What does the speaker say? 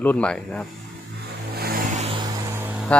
รุ่นใหม่นะครับ ถ้